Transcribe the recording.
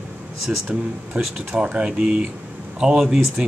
System push to talk ID. All of these things.